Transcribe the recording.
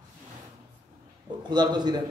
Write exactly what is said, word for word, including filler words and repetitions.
ক্ষুধার্ত ছিলেন।